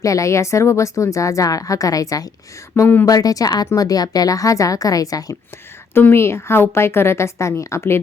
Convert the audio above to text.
आपल्याला या सर्व वस्तूंचा जाळ हा करायचा आहे. मग उंबरठ्याच्या आतमध्ये आपल्याला हा जाळ करायचा आहे. तुम्ही हा उपाय करत असताना आपले.